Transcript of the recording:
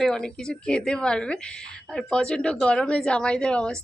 অনেক কিছু খেতে পারবে। আর প্রচণ্ড গরমে জামাইদের অবস্থা।